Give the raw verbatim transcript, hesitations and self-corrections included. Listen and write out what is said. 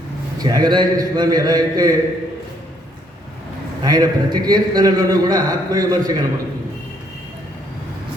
త్యాగరాజస్వామి ఎలా అయితే ఆయన ప్రతి కీర్తనలోనూ కూడా ఆత్మవిమర్శ కనపడుతుంది.